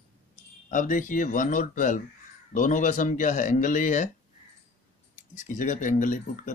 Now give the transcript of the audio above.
अब देखिए 1 और 12 दोनों का सम क्या है, एंगल ए है, इसकी जगह पे angle A put कर।